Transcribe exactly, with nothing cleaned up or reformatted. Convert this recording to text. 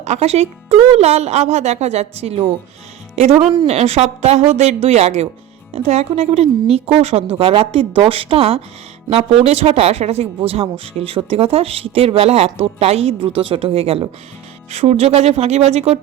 আকাশে একটু লাল আভা দেখা যাচ্ছিল এ ধরুন সপ্তাহ দেড় দুই আগেও, কিন্তু এখন একেবারে নিকষ অন্ধকার। রাত্রি দশটা না পৌনে ছটা সেটা ঠিক বোঝা মুশকিল। সত্যি কথা, শীতের বেলা এতটাই দ্রুত ছোট হয়ে গেল। সূর্য কাজে ফাঁকিবাজি।